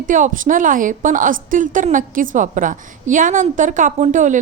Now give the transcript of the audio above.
ते ऑप्शनल आहे, पण असतील तर नक्कीच वापरा. यानंतर कापून ठेवलेला.